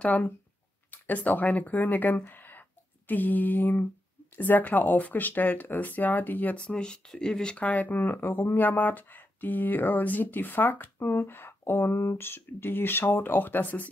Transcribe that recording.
Ist auch eine Königin, die sehr klar aufgestellt ist, ja, die jetzt nicht Ewigkeiten rumjammert, die sieht die Fakten und die schaut auch, dass es